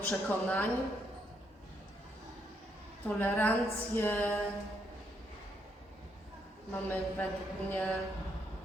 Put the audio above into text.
Przekonań. Tolerancję mamy według mnie.